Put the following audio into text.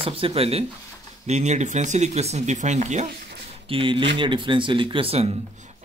सबसे पहले linear differential equation define किया कि linear differential equation.